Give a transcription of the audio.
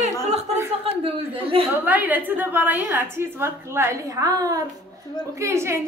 كل خطره ساقه ندوز عليه. والله الا حتى دابا راهي عرفتي تبارك الله عليه عارف، وكيجي عندي.